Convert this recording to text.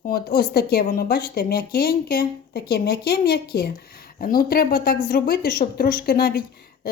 От, ось таке воно, бачите, м'якеньке, таке м'яке-м'яке. Ну, треба так зробити, щоб трошки навіть.